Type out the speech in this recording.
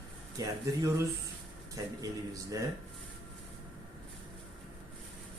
Gerdiriyoruz kendi elimizle.